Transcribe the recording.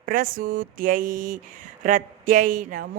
प्रसूत्यै रत्यै नमो।